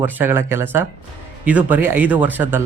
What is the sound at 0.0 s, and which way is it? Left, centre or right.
Speech, centre.